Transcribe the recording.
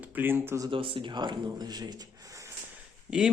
Плінтус досить гарно лежить. І